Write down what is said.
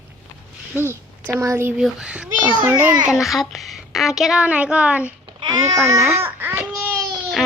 นี่จะมารีวิวกล่องของเล่นกันนะครับ เกตเอาไหนก่อนอันนี้ก่อนนะ อันนี้